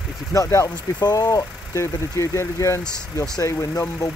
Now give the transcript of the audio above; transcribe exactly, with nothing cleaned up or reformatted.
If you've not dealt with us before, do a bit of due diligence. You'll see we're number